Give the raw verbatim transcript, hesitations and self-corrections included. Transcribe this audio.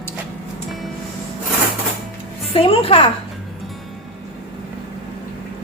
ซิมค่ะ